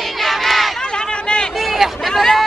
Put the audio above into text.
منيح.